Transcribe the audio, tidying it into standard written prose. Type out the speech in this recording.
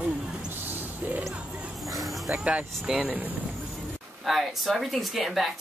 Shit. That guy's standing in there. Alright, so everything's getting back